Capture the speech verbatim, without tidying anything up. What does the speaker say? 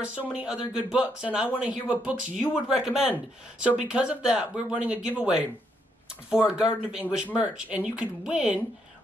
Are so many other good books, and I want to hear what books you would recommend. So because of that, we're running a giveaway for a Garden of English merch, and you could win.